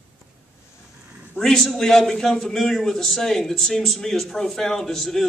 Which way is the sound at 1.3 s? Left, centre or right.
Centre.